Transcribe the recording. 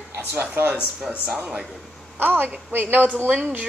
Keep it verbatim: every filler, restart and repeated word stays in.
That's what I thought it sounded like. Oh, I, wait, no, it's lingerie.